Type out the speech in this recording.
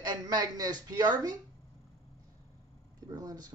And Magnus Paajarvi.